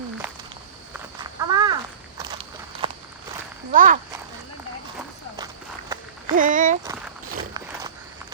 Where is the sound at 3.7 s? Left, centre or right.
Right.